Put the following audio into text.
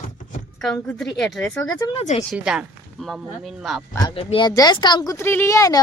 કંકુતરી address વગર ચમ ના જઈશું તાણ? મારા મમ્મી ને મારા પપ્પા આગળ બે જઈશ, કંકુતરી લઈ આય ને.